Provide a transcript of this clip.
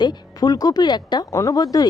ফুলকপির একটা অনবদ্য।